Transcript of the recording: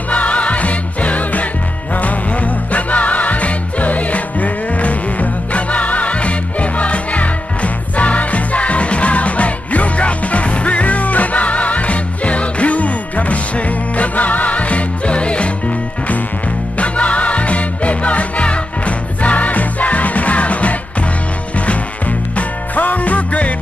Morning, children. Good morning to you. Yeah, yeah. Good morning, people now. The sun is shining our way. You got to feel it. Good morning, children. You gotta sing. Good morning to you. Good morning, people now. The sun is shining our way. Congregate.